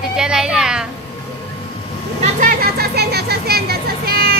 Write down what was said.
姐姐来了。刹车，刹车线，刹车线，刹车线。